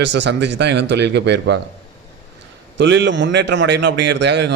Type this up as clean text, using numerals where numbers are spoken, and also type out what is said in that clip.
சந்திச்சு தான் இவங்க தொழிலுக்கு போயிருப்பாங்க. தொழிலில் முன்னேற்றம் அடையணும் அப்படிங்கிறதுக்காக இவங்க.